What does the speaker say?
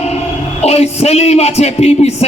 ওই সেলিম আছে, পিপি।